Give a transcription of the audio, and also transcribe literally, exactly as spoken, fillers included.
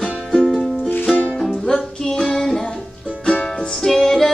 I'm looking up instead.